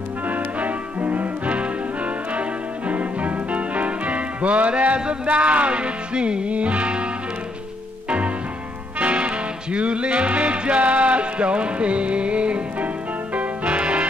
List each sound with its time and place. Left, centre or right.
0.3 s music: right
2.9 s music: right
9.0 s music: right